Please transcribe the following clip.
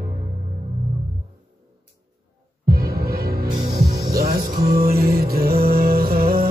Da escuridão.